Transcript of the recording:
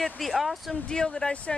Get the awesome deal that I sent.